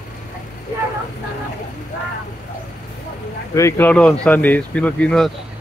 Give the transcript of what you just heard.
Very crowded on Sundays. Filipinos.